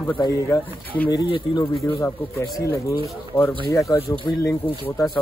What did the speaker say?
बताइएगा कि मेरी ये तीनों वीडियोस आपको कैसी लगी, और भैया का जो भी लिंक उंक होता है।